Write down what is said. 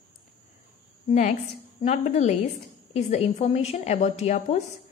Next, not but the least, is the information about Tiapo's